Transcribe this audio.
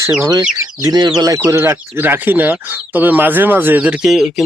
সেভাবে দিনের বেলায় করে রাখি না, তবে মাঝে মাঝে এদেরকে।